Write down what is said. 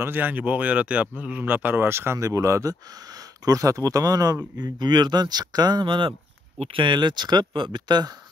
Yangi bog' yaratyapmiz. Uzumlar parvarishi qanday bo'ladi? Ko'rsatib o'taman. Mana bu yerdan chiqqan, mana o'tgan yili chiqib bitta.